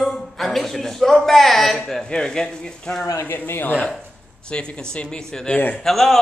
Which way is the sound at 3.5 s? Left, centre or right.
Left.